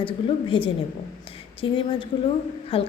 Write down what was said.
মাছগুলো ভেজে নেব। চিংড়ি মাছগুলো হালকা।